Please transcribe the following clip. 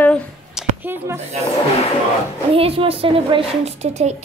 Here's my celebrations to take.